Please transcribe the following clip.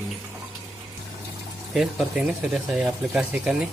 Oke, seperti ini sudah saya aplikasikan nih.